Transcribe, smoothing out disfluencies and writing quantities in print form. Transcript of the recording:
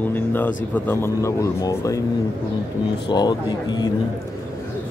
الناس فتمنوا الموت إن كنتم صادقين۔